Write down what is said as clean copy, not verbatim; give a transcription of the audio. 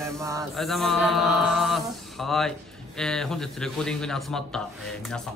ありがとうございます。はい、本日レコーディングに集まった、皆様。